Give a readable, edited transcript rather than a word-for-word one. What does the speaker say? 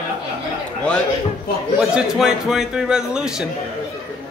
What? What's your 2023 resolution?